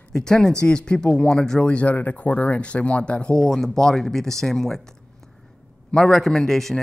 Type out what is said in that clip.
The tendency is people want to drill these out at a 1/4 inch. They want that hole in the body to be the same width. My recommendation